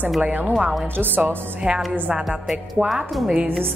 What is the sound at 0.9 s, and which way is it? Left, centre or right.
Speech, right.